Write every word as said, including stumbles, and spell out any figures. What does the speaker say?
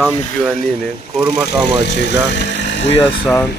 Can güvenliğini korumak amacıyla bu yasağın.